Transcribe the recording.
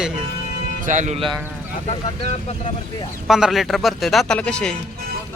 चालूला. 15 litre भरतंय. दाताला कसे आहे?